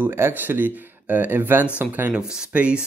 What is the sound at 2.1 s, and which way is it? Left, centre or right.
Speech, centre.